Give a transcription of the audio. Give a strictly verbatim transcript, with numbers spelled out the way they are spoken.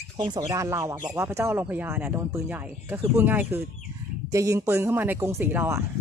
พงศาวดารเราอ่ะบอกว่าพระเจ้าอลองพญาเนี่ยโดนปืนใหญ่ก็คือพูดง่ายคือ จะยิงปืนเข้ามาในกรุงศรีเราอ่ะ